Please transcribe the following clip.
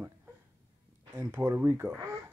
In Puerto Rico.